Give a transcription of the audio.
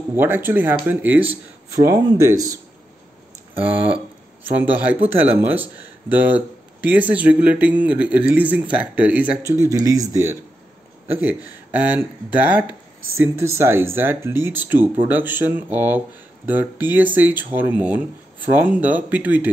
What actually happened is, from the hypothalamus, the TSH regulating releasing factor is actually released there. Okay, and that leads to production of the TSH hormone from the pituitary.